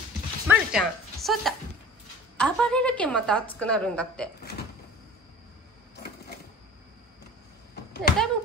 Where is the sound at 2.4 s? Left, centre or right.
Centre.